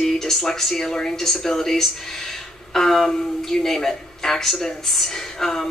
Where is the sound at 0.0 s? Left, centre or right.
Centre.